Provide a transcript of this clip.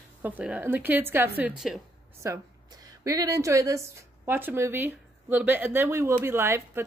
Hopefully not. And the kids got food too. So we're going to enjoy this, watch a movie a little bit, and then we will be live. But